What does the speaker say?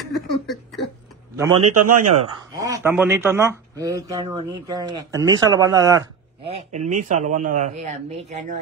Tan bonito, ¿no, señor? ¿Eh? Tan bonito, ¿no? Sí, tan bonito, mira. En misa lo van a dar. ¿Eh? En misa lo van a dar. Sí, a misa no.